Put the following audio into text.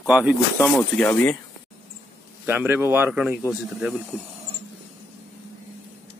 काफी गुस्सा में हो चुका है अभी ये, कैमरे पे वार करने की कोशिश कर रहा है बिल्कुल।